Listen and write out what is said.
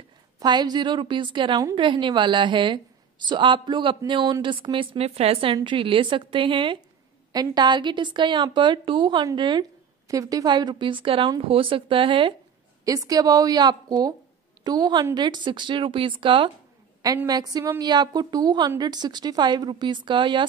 50 rupees के around रहने वाला है। सो आप लोग अपने ओन रिस्क में इसमें फ्रेश एंट्री ले सकते हैं एंड टारगेट इसका यहाँ पर 255 रुपीज़ के अराउंड हो सकता है। इसके अबाव ये आपको 260 रुपीज़ का एंड मैक्सिमम ये आपको 265 रुपीज़ का या।